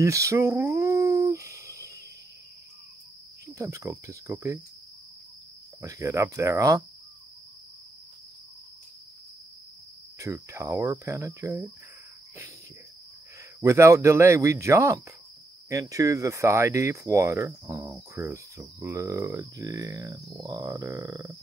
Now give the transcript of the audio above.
Issyros, sometimes called Piscopi. Let's get up there, huh? To tower penetrate? Yeah. Without delay, we jump into the thigh-deep water. Oh, crystal blue Aegean water.